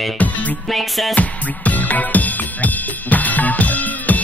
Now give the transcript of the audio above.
Makes us.